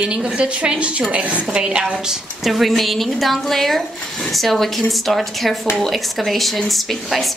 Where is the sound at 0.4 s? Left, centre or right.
Right.